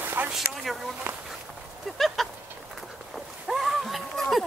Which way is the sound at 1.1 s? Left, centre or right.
Right.